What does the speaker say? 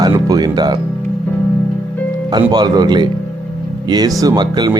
அனுப்புகின்றார். அன்பார்ந்தவர்களே, இயேசு மக்கள்